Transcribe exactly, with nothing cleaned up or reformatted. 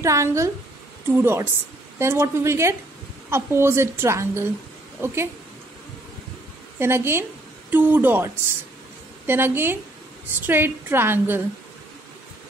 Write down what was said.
Triangle, two dots. Then what we will get? Opposite triangle. Okay. Then again two dots. Then again straight triangle.